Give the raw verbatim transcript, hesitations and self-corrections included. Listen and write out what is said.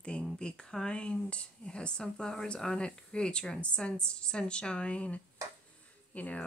Thing, be kind. It has sunflowers on it. Create your own sun, sunshine. You know.